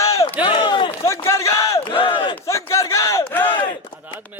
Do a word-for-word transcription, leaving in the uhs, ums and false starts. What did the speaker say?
ಶಂಕರ್ಗೆ, ಶಂಕರ್ಗೆ. ಅದಾದ್ಮೇಲೆ.